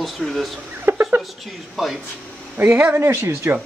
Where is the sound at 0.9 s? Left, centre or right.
Right.